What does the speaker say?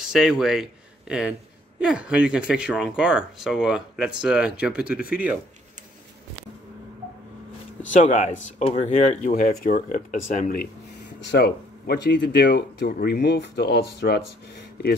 Safe way, and yeah, how you can fix your own car. So let's jump into the video. So guys, over here you have your hub assembly. So what you need to do to remove the old struts is